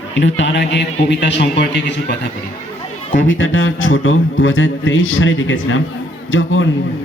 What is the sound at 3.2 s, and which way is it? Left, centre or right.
A man's voice, left.